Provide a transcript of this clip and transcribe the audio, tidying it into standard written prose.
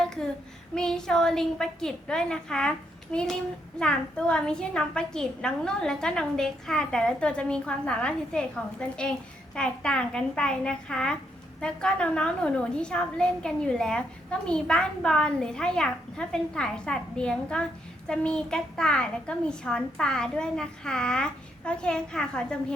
คือมีโชว์ลิงประกิตด้วยนะคะ มีลิงสามตัวมีชื่อน้องประกิตน้องนุ่นแล้วก็น้องเด็กค่ะ แต่ละตัวจะมีความสามารถพิเศษของตนเองแตกต่างกันไปนะคะ แล้วก็น้องๆหนูๆที่ชอบเล่นกันอยู่แล้ว ก็มีบ้านบอลหรือถ้าเป็นสายสัตว์เลี้ยงก็จะมีกระต่ายแล้วก็มีช้อนปลาด้วยนะคะ โอเคค่ะ ขอจบเพียง